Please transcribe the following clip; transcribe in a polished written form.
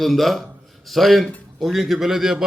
Yılında Sayın o günkü belediye